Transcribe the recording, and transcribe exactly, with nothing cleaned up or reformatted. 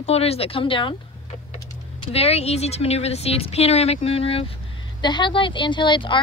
Holders that come down. Very easy to maneuver the seats, panoramic moonroof. The headlights and taillights are